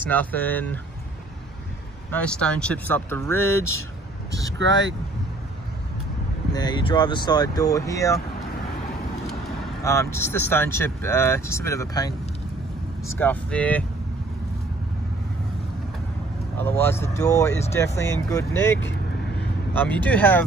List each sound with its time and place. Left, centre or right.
0.0 s speech: centre
2.0 s speech: centre
3.3 s speech: right
6.5 s speech: centre
9.8 s speech: centre
13.2 s speech: centre
16.5 s speech: centre